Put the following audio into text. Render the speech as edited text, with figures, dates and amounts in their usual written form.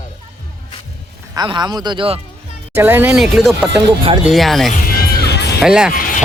આમ હામું તો જો ચલાય નહીં ને, એકલી તો પતંગો ફાડી દીધી આને. એટલે.